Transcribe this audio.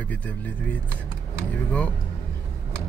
Maybe a little bit. Here we go.